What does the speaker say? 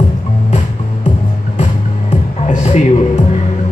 I see you.